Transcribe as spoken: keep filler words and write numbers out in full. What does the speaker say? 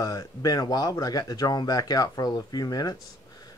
Uh, been a while, but I got the drone back out for a few minutes.